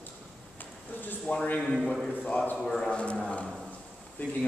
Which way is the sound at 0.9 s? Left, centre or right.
Left.